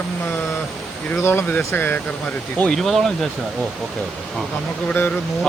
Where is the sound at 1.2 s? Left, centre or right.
Left.